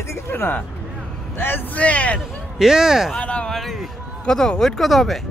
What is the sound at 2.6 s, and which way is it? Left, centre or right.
Speech, centre.